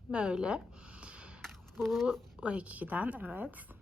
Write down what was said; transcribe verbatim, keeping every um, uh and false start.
Böyle. Bu Waikiki'den, evet.